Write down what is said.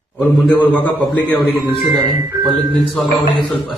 ಅವರು ಮುಂದೆ ಹೋಗುವಾಗ ಪಬ್ಲಿಕ್ ಅವರಿಗೆ ನಿಲ್ಲಿಸಿದ್ದಾರೆ. ಪಬ್ಲಿಕ್ ನಿಲ್ಲಿಸುವಾಗ ಅವರಿಗೆ ಸ್ವಲ್ಪ.